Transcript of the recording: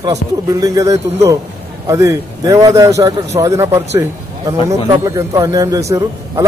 Trust building ఏదైతే ఉందో అది దేవాదాయ శాఖకు స్వాధీనపరిచి మున్నూరు కాపులకు ఎంతో అన్యాయం చేశారు.